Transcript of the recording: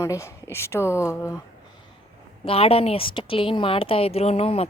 ನೋಡಿ, ಇಷ್ಟು ಗಾರ್ಡನ್ ಎಷ್ಟು ಕ್ಲೀನ್ ಮಾಡ್ತಾಯಿದ್ರೂ.